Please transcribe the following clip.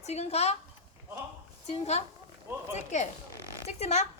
지금 가? 지금 가? 찍게. 찍지 마.